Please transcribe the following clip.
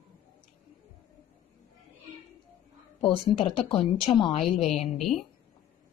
పోసిన తర్వాత కొంచెం ఆయిల్ వేయండి.